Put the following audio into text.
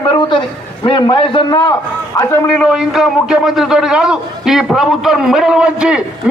పెరుగుతుంది. మీ మహేష్ అన్న అసెంబ్లీలో ఇంకా ముఖ్యమంత్రితో కాదు, ఈ ప్రభుత్వం మెడలు వంచి.